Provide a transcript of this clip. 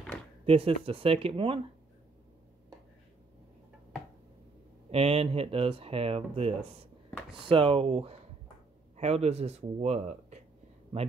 This is the second one. And it does have this. So, how does this work? Maybe.